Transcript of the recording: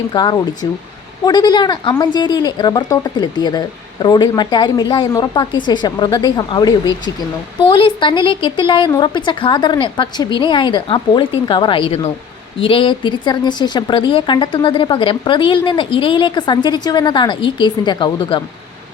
Car ഓടിച്ചു. ഒടുവിലാണ് അമ്മഞ്ചേരിയിലെ rubber തോട്ടത്തിലെത്തിയത്. റോഡിൽ മറ്റാരുമില്ല എന്നുറപ്പാക്കിയ ശേഷം മൃതദേഹം അവിടെ ഉപേക്ഷിക്കുന്നു. പോലീസ് തന്നിലേക്ക് എത്തില്ല എന്നുറപ്പിച്ച ഖാദറിന് പക്ഷെ വിനയായത് ആ പോളിത്തീൻ കവറായിരുന്നു. ഇരയെ തിരിച്ചറിഞ്ഞ ശേഷം പ്രതിയെ കണ്ടെത്തുന്നതിന് പകരം പ്രതിയിൽ നിന്ന് ഇരയിലേക്ക് സഞ്ചരിച്ചുവെന്നതാണ് ഈ കേസിന്റെ കൗതുകം.